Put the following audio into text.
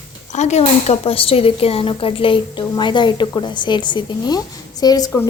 ಹಾಗೆ 1 ಕಪ್ಪಷ್ಟು ಇದಕ್ಕೆ ನಾನು ಕಡಲೆ ಹಿಟ್ಟು, ಮೈದಾ ಹಿಟ್ಟು ಕೂಡ ಸೇರಿಸಿದ್ದೀನಿ. ಸೇರಿಸ್ಕೊಂಡು.